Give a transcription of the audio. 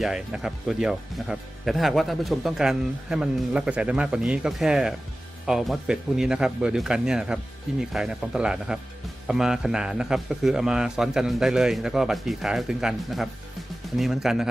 หญ่นะครับตัวเดียวนะครับ แต่ถ้าหากว่าท่านผู้ชมต้องการให้มันรับกระแสได้มากกว่านี้ ก็แค่เอา MOSFET พวกนี้นะครับเบอร์เดียวกันเนี่ยครับที่มีขายในท้องตลาดนะครับเอามาขนานนะครับ ก็คือเอามาซ้อนกันได้เลย แล้วก็บัดกรีขาถึงกันนะครับ อันนี้เหมือนกันนะครั